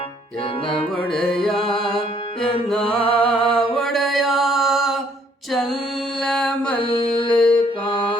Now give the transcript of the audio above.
ಎನ್ನ ಒಡೆಯ, ಎನ್ನ ಒಡೆಯ ಚಲ್ಲ ಮಲ್ಲಿಕಾ.